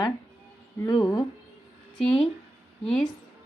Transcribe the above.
லு, C, is.